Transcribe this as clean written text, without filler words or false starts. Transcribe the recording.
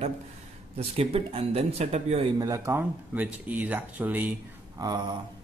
Just skip it and then set up your email account, which is actually